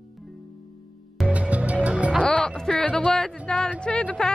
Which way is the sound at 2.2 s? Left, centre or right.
Centre.